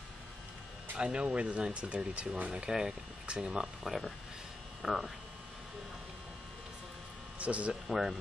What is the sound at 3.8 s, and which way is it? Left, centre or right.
Speech, centre.